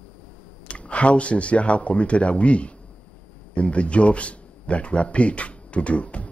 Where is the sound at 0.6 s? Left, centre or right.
Left.